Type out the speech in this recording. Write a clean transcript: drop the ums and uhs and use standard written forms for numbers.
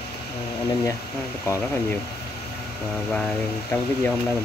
Anh em nha, nó còn rất là nhiều. Và trong video hôm nay mình.